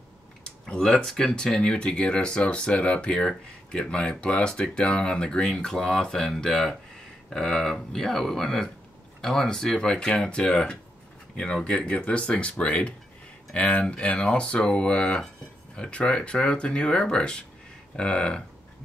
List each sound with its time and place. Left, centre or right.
0.4 s speech: centre